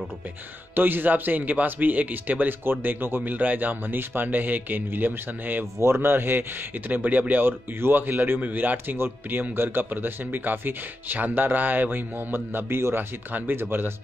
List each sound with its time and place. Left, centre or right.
0.7 s a man's voice: right
5.8 s a man's voice: right